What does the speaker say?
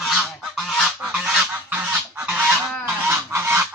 (no speech)